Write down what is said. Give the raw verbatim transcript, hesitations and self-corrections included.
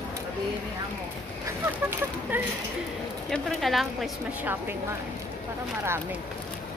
Sabihin ni Amo. Siyempre, kailangan Christmas shopping ma. Para marami.